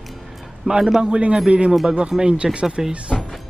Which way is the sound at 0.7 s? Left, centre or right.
Centre.